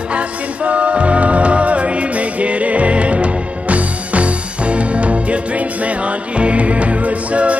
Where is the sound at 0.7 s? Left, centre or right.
Right.